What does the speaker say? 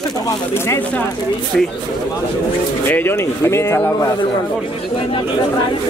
Sí. Johnny, dime un número del 1 al 2.